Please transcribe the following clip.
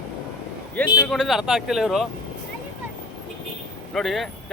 ಏನು ತಿಳ್ಕೊಂಡಿದ್ರೆ ಅರ್ಥ ಆಗ್ತಿಲ್ಲ ಇವರು. ನೋಡಿ.